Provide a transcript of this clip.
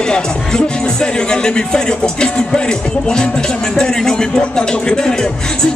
Lo digo en serio, en el hemisferio, conquisto imperio, oponente al cementerio y no me importa tu criterio. Si